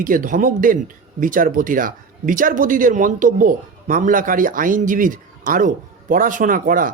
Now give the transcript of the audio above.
ধমক দেন বিচারপতিরা। বিচারপতিদের মন্তব্য, মামলাকারী আইনজীবীর আরও পড়াশোনা করা।